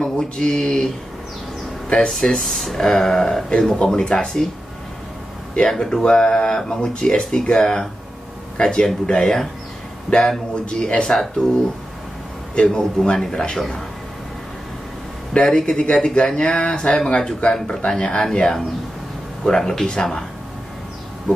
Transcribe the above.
Menguji tesis ilmu komunikasi, yang kedua menguji S3 kajian budaya, dan menguji S1 ilmu hubungan internasional. Dari ketiga-tiganya saya mengajukan pertanyaan yang kurang lebih sama.